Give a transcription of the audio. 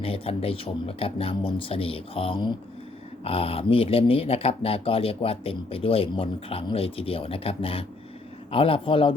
ให้ท่านได้ชมนะครับนะมนต์เสน่ห์ของ มีดเล่มนี้นะครับนะก็เรียกว่าเต็มไปด้วยมนต์ขลังเลยทีเดียวนะครับนะ เอาล่ะพอเรา